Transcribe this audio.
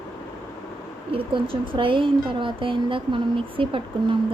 ఇది కొంచెం ఫ్రై అయిన తర్వాత ఇందాక మనం మిక్సీ పట్టుకున్నాం.